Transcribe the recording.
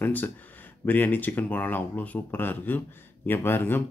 Friends, biryani chicken போனாலும் அவ்வளோ சூப்பராக இருக்குது. இங்கே பாருங்கள்.